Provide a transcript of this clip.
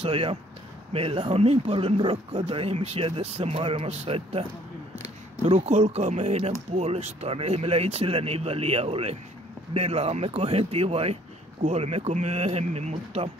Ja meillä on niin paljon rakkaita ihmisiä tässä maailmassa, että rukoilkaa meidän puolestaan. Ei meillä itsellä niin väliä ole, delaammeko heti vai kuolemmeko myöhemmin, mutta.